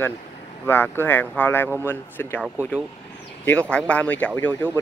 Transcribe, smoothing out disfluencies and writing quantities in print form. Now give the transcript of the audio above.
Và cửa hàng Hoa Lan Quang Minh xin chào cô chú. Chỉ có khoảng 30 chậu vô chú.